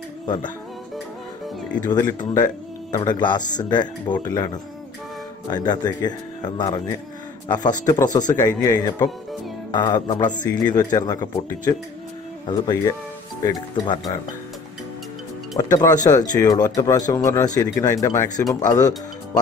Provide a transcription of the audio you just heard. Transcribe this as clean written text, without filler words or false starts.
വേണ്ട, 20 ലിറ്ററിന്റെ നമ്മുടെ ഗ്ലാസിന്റെ ബോട്ടിലാണ്. അതിന്റെ അകത്തേക്ക് അത് നിറഞ്ഞ് ആ ഫസ്റ്റ് പ്രോസസ്സ് കഴിഞ്ഞ് കഴിഞ്ഞപ്പം ആ നമ്മളാ സീൽ ചെയ്ത് വെച്ചിരുന്നൊക്കെ പൊട്ടിച്ച് അത് പയ്യെ എടുത്ത് മാറ്റണതാണ്. ഒറ്റ പ്രാവശ്യം ചെയ്യുള്ളൂ. ഒറ്റ പ്രാവശ്യം എന്ന് പറഞ്ഞാൽ ശരിക്കും അതിന്റെ മാക്സിമം അത്.